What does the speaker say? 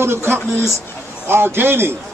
Automotive companies are gaining.